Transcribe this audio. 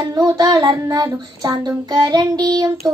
തളർന്നതു ചാന്തും കരണ്ടിയും.